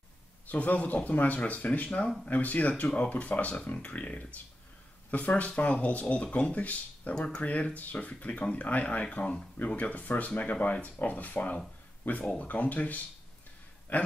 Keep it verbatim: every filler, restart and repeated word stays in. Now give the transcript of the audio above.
So Velvet Optimizer has finished now, and we see that two output files have been created. The first file holds all the contigs that were created, so if we click on the eye icon, we will get the first megabyte of the file with all the contigs. And